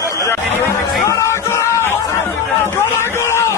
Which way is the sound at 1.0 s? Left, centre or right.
Left.